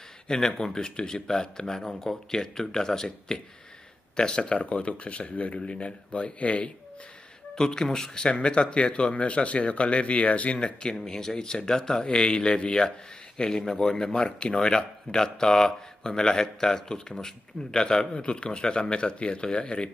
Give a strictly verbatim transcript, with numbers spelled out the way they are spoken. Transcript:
ennen kuin pystyisi päättämään, onko tietty datasetti tässä tarkoituksessa hyödyllinen vai ei. Tutkimuksen metatieto on myös asia, joka leviää sinnekin, mihin se itse data ei leviä. Eli me voimme markkinoida dataa, voimme lähettää tutkimusdata, tutkimusdatan metatietoja eri